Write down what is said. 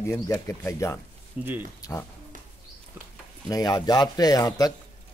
जग के फैजान। जी। हाँ, नहीं, आप जाते यहाँ तक।